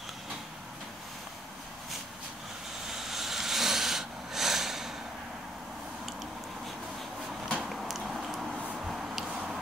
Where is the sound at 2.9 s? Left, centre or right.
Centre.